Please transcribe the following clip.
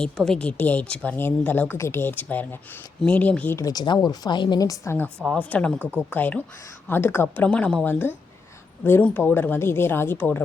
இப்போவே கெட்டி ஆயிடுச்சு பாருங்கள், எந்த அளவுக்கு கெட்டி ஆயிடுச்சு பாருங்கள். மீடியம் ஹீட் வச்சு தான் ஒரு 5 மினிட்ஸ் தாங்க, ஃபாஸ்ட்டாக நமக்கு குக் ஆயிரும். அதுக்கப்புறமா நம்ம வந்து வெறும் பவுடர் வந்து இதே ராகி பவுடர்.